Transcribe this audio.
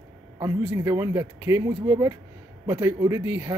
I'm using the one that came with Weber, but I already